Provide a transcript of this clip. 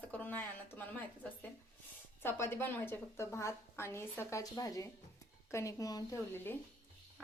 करून नाही आणत, तुम्हाला माहितीच असेल. चपाती बनवायची फक्त, भात आणि सकाळची भाजी कणिक म्हणून ठेवलेली.